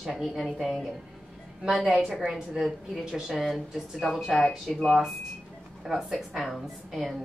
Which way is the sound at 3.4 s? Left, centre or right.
Centre.